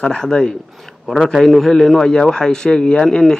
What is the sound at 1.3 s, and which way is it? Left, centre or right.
A man's voice, centre.